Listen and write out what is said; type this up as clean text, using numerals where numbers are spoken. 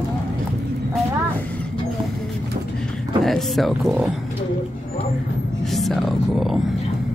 That is so cool. So cool.